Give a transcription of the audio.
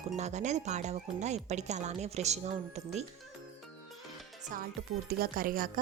కానీ అది పాడవకుండా ఎప్పటికీ అలానే ఫ్రెష్గా ఉంటుంది. సాల్ట్ పూర్తిగా కరిగాక.